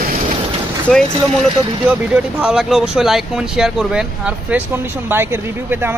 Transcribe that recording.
তো এই ছিল মূলত ভিডিও। ভিডিওটি ভালো লাগলে অবশ্যই like, comment, share করবেন। আর ফ্রেশ কন্ডিশন বাইকের রিভিউ পেতে আমার